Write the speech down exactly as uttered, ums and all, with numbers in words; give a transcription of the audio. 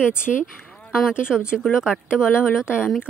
গেছি। আমাকে সবজিগুলো কাটতে বলা হলো, তাই আমি।